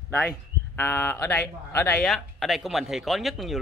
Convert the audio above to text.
Đây, ở đây của mình thì có rất nhiều.